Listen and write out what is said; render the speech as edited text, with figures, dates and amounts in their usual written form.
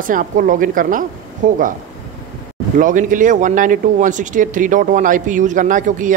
से आपको लॉगिन करना होगा। लॉगिन के लिए 192.168.3.1 IP use करना है, क्योंकि ये।